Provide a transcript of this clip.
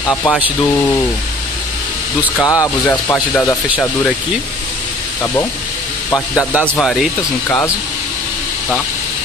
A parte dos cabos e as partes da fechadura aqui, tá bom? Parte das varetas, no caso, tá?